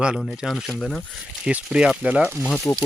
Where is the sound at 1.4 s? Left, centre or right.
Centre.